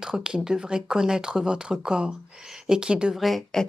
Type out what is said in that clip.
Qui devrait connaître votre corps et qui devrait être.